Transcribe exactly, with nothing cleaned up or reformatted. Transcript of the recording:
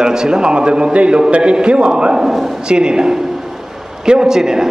ছিলাম, আমাদের মধ্যে এই লোকটাকে কেউ আমরা চিনি না, কেউ চিনি না।